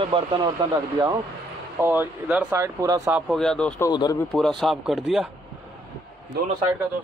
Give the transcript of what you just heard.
बर्तन वर्तन रख दिया हूँ और इधर साइड पूरा साफ हो गया दोस्तों, उधर भी पूरा साफ कर दिया दोनों साइड का।